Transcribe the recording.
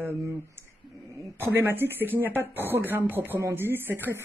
problématique, c'est qu'il n'y a pas de programme proprement dit, c'est très